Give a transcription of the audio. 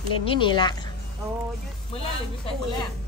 เล่นอยู่นี่ล่ะ โอ้ย มื้อแลงเล่นอยู่ไสมื้อแลง